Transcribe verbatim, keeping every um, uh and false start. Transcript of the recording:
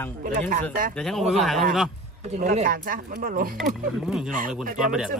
คนละข้างซะ เดี๋ยวยังเอาไปหาเราพี่เนาะ มันจะลงเนี่ย คนละข้างซะมันบ่หลง อืมพี่น้องเลยพุ่นตอนไปแดก